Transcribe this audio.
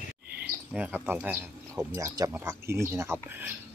เนี่ยครับตอนแรกผมอยากจะมาพักที่นี่นะครับ